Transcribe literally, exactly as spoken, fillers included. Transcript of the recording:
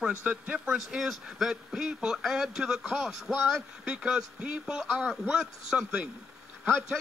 The difference is that people add to the cost. Why? Because people are worth something. I tell